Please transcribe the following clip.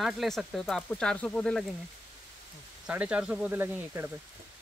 8 ले सकते हो तो आपको 400 पौधे लगेंगे, 450 पौधे लगेंगे एकड़ पे।